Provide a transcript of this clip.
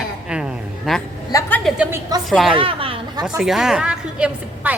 นะ แล้วก็เดี๋ยวจะมีก็อดซิลล่ามานะคะ Godzilla คือ M18